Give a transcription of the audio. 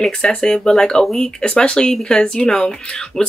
Excessive, but like a week, especially because, you know,